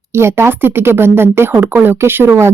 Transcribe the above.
ಯಥಾಸ್ಥಿತಿಗೆ ಬಂದಂತೆ ಹೊಡ್ಕೊಳ್ಳೋಕೆ ಶುರುವಾಗಿ.